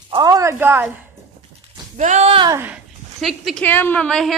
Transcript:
Oh my god. Bella, take the camera. My hand.